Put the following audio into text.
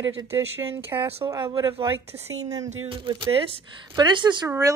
Edition castle. I would have liked to seen them do with this, but it's just really